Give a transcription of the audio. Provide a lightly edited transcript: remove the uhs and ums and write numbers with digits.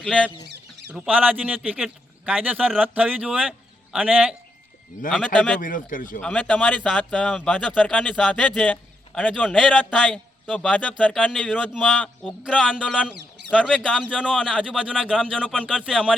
એટલે રૂપાલાજીની ટિકિટ કાયદેસર રદ થવી જોઈએ અને અમે તમારી સાથ, ભાજપ સરકારની સાથે છે અને જો નહીં રદ થાય તો ભાજપ સરકારની વિરોધમાં ઉગ્ર આંદોલન સર્વે ગામજનો અને આજુબાજુના ગ્રામજનો પણ કરશે. અમારી.